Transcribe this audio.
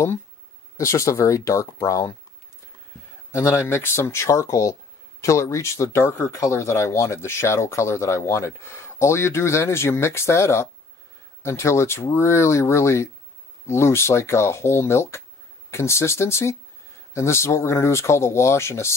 It's just a very dark brown. And then I mixed some charcoal till it reached the darker color that I wanted, the shadow color that I wanted. All you do then is you mix that up until it's really, really loose, like a whole milk consistency. And this is what we're going to do is called a wash and a